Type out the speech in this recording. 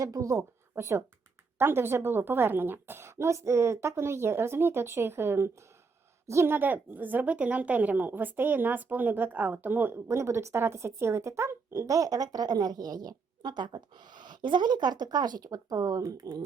Було. Ось, о, там, де вже було повернення. Ну, ось так воно і є. Розумієте, от що їм треба зробити нам темряву, ввести нас в повний блекаут. Тому вони будуть старатися цілити там, де електроенергія є. Отак от. І взагалі карти кажуть, от по